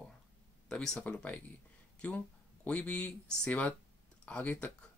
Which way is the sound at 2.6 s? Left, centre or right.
Centre.